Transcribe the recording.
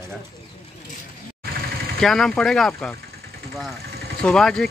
क्या नाम पड़ेगा आपका? सुभाष जी।